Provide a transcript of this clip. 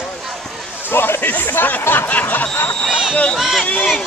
Twice.